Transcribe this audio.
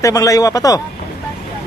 Bang layuwa pa to?